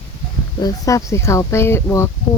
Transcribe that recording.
เบิกทรัพย์สิเข้าไปบอกปู่